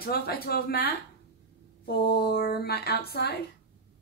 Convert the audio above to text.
12 by 12 mat for my outside.